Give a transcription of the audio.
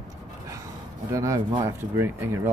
I don't know, might have to bring it right.